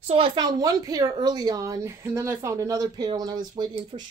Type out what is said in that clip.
So I found one pair early on, and then I found another pair when I was waiting for